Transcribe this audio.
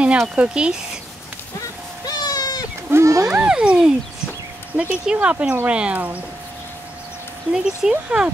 Now, Cookies. What? Look at you hopping around. Look at you hopping.